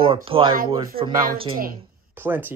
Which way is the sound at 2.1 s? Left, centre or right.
Centre.